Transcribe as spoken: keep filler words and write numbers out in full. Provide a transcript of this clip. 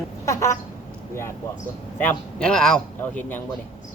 กูอยากบอกตัวแซม ยังละเอา เราเห็นหยังบ่นี่